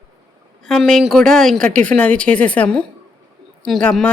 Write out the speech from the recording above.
మేము కూడా ఇంకా టిఫిన్ అది చేసేసాము. ఇంకా అమ్మ.